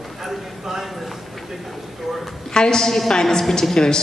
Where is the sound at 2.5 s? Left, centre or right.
Left.